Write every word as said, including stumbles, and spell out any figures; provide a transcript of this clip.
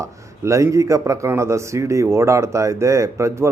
ಲೈಂಗಿಕ ಪ್ರಕರಣದ ಸಿಡಿ ಓಡಾಡ್ತಾ ಇದೆ. ಪ್ರಜ್ವಲ್.